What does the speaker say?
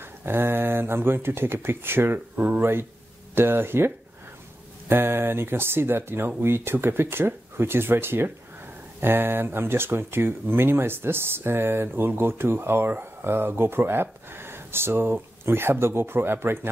And I'm going to take a picture right here, and you can see that we took a picture which is right here. And I'm just going to minimize this, and we'll go to our GoPro app. So we have the GoPro app right now.